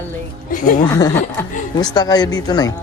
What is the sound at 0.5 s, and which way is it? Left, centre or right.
Speech, left.